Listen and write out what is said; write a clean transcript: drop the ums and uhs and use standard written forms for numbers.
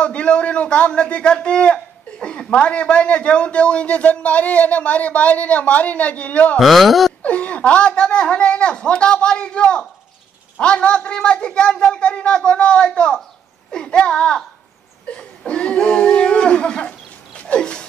ડિલિવરીનું કામ નથી કરતી. મારી બાઈને જેવું તેવું ઇન્જેક્શન મારી અને મારી બાયડીને મારી નાખી. લ્યો, હા, તમે હને એને સોટા પાડી દો. હા, નોકરીમાંથી કેન્સલ કરી નાખો ન હોય તો. એ હા.